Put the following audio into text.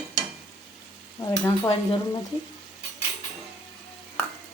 હવે ઢાંકવાની જરૂર નથી.